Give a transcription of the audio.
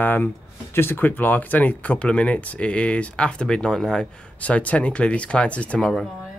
Just a quick vlog, it's only a couple of minutes. It is after midnight now, so technically this counts as tomorrow.